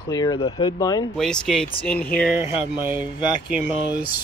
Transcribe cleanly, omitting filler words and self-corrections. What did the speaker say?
Clear the hood line. Wastegates in here, have my vacuum hose.